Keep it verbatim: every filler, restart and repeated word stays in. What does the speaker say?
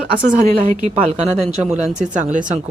असं झालेलं आहे की पालकांना त्यांच्या मुलांचे चांगले संकुल.